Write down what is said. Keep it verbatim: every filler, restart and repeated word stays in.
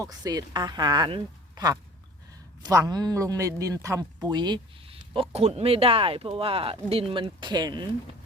กเศษอาหารผัก ฝังลงในดินทำปุ๋ย ก็ขุดไม่ได้ เพราะว่าดินมันแข็ง